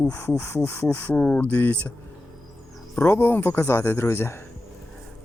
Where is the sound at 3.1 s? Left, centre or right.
Left.